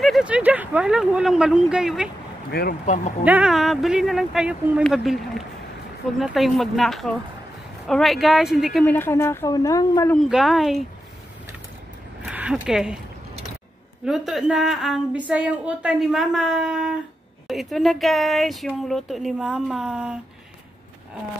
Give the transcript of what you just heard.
Walang malunggay eh. Meron pa makuha. Na, bili na lang tayo kung may mabilhan. Huwag na tayong magnakaw. Alright guys, hindi kami nakanakaw ng malunggay. Okay. Luto na ang Bisayang utan ni Mama. Ito na guys, yung luto ni Mama.